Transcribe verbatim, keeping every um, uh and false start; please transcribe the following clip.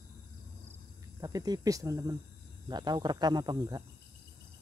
Tapi tipis teman-teman, nggak tahu kerekam apa enggak.